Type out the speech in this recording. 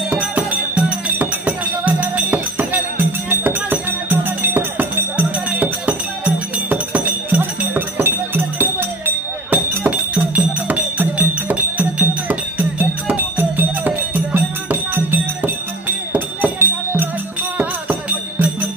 இல்லை என்றாலும்.